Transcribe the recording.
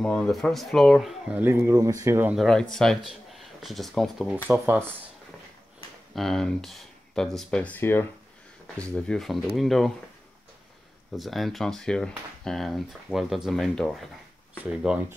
On the first floor, living room is here on the right side, so just comfortable sofas, and that's the space here. This is the view from the window. That's the entrance here, and well, that's the main door here. So you go into